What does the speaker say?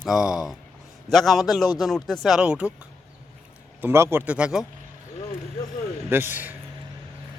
ও যাক, আমাদের লোকজন উঠতেছে, আরও উঠুক, তোমরাও করতে থাকো। বেশ।